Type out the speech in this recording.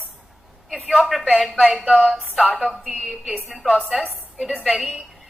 If you're prepared by the start of the placement process, it is very